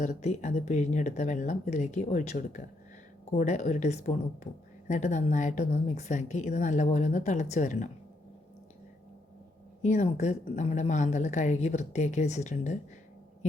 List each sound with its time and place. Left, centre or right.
0.0 s speech: left
9.8 s speech: left